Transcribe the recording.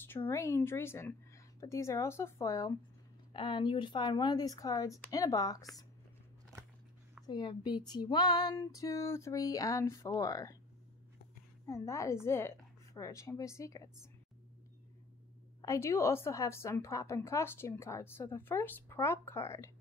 Strange reason. But these are also foil, and you would find one of these cards in a box. So you have BT1, 2, 3, and 4. And that is it for Chamber of Secrets. I do also have some prop and costume cards. So the first prop card.